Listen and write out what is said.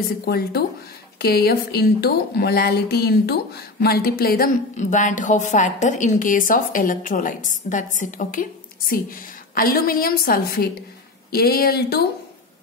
Is equal to Kf into molality into multiply the Van't Hoff factor in case of electrolytes. That's it. Okay. See, aluminium sulfate Al2.